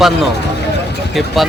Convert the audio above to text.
53। 53।